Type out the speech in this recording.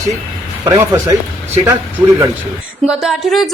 Prima ফাসাই সেটা চুরির গাড়ি ছিল। গত 18ই।